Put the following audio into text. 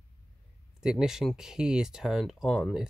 If the ignition key is turned on, if